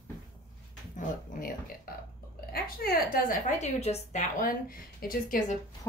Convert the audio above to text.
Let me look it up a little bit. Actually, that doesn't. If I do just that one, it just gives a